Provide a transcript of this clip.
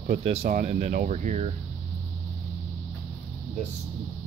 Put this on, and then over here, this